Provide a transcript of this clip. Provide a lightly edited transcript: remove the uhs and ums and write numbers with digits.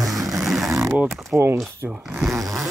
Лодка полностью.